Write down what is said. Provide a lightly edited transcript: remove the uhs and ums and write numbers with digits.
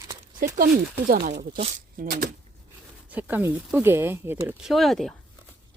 색감이 이쁘잖아요. 그죠? 네. 색감이 이쁘게 얘들을 키워야 돼요.